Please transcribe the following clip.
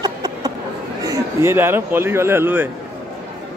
ये जा रहे हैं पॉलिश वाले हलवे।